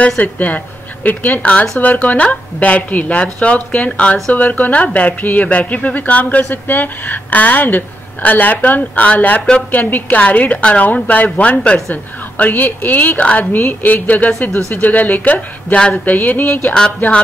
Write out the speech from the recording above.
कर सकते हैं। It can also work on a battery. Laptop can also work on a battery. ये battery पे भी काम कर सकते हैं। And laptop can be carried around by one person. और ये एक आदमी एक जगह से दूसरी जगह लेकर जा सकता है। ये नहीं है कि आप जहाँ